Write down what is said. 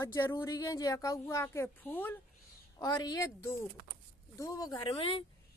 जरूरी है जे अकौआ के फूल और ये दूब। दूब घर में।